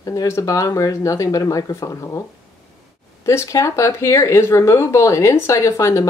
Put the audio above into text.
And there's the bottom where there's nothing but a microphone hole. This cap up here is removable, and inside you'll find the